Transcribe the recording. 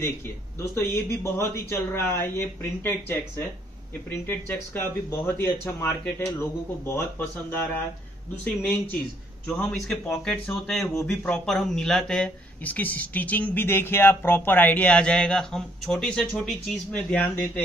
देखिए दोस्तों, ये भी बहुत ही चल रहा है, ये प्रिंटेड चेक्स है। ये प्रिंटेड चेक्स का अभी बहुत ही अच्छा मार्केट है, लोगों को बहुत पसंद आ रहा है। दूसरी मेन चीज, जो हम इसके पॉकेट्स होते हैं वो भी प्रॉपर हम मिलाते हैं। इसकी स्टिचिंग भी देखिए आप, प्रॉपर आइडिया आ जाएगा। हम छोटी से छोटी चीज में ध्यान देते हैं।